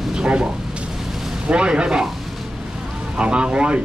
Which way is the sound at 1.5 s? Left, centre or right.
Right.